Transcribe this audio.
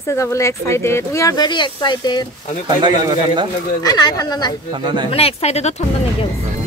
যাবলৈ excited, we are very excited. ঠাণ্ডা কেনেকুৱা, ঠাণ্ডা? নাই, ঠাণ্ডা নাই। ঠাণ্ডা নাই। মানে এক্সাইটেডত ঠাণ্ডা নাইকিয়া হৈছে।